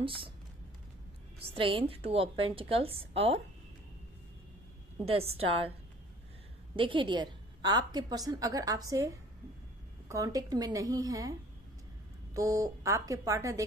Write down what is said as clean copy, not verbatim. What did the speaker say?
Strength, two of pentacles और the star. देखिए dear, आपके पर्सन अगर आपसे कांटेक्ट में नहीं है तो आपके पार्टनर।